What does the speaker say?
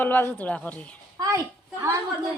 বাজু তুলা করি।